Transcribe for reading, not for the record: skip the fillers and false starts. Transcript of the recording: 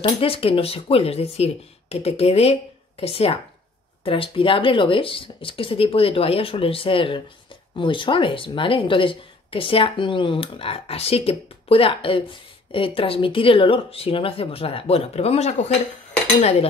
Importante es que no se cuele, es decir, que te quede, que sea transpirable, ¿lo ves? Es que este tipo de toallas suelen ser muy suaves, ¿vale? Entonces, que sea así, que pueda transmitir el olor, si no, no hacemos nada. Bueno, pero vamos a coger una de las